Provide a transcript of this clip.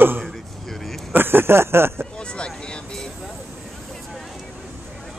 Cutie, cutie. Close as I can be.